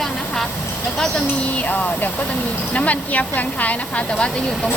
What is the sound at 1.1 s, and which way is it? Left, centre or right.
A woman's voice, left.